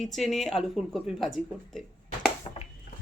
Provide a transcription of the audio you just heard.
কিচেনে আলু ফুলকপি ভাজি করতে।